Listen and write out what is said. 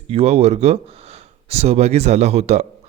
युवा वर्ग सहभागी झाला होता.